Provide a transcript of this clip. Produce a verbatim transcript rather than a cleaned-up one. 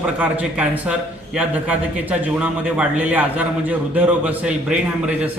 प्रकारचे कॅन्सर, या धकाधकीच्या जीवनामध्ये वाढलेले आजार म्हणजे हृदयरोग असेल, ब्रेन हॅमरेज असेल.